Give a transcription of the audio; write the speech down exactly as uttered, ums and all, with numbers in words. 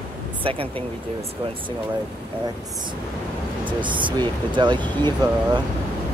Second thing we do is go and sing a like X to sweep the Delahiva.